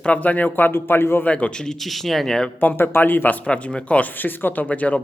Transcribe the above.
Sprawdzanie układu paliwowego, czyli ciśnienie, pompę paliwa, sprawdzimy kosz, wszystko to będzie robione.